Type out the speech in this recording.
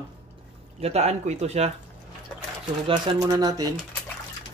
Gataan ko ito siya. So hugasan muna natin.